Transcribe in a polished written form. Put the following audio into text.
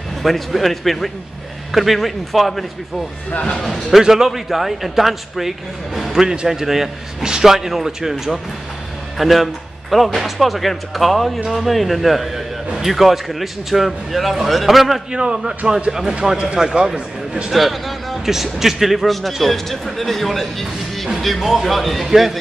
When it's been written. Could have been written 5 minutes before. It was a lovely day, and Dan Sprigg, brilliant engineer, he's straightening all the tunes up. And well, I suppose I get him to call, you know what I mean? And you guys can listen to him. Yeah, I've not heard I mean, I'm not trying to take over. No. Just deliver them. That's all. It's different, isn't it? You want it? You can do more, can't you? You can do